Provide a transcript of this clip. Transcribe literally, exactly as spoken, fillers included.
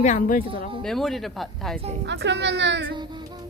안 보여주더라고. 메모리를 받아야 돼. 아, 그러면은.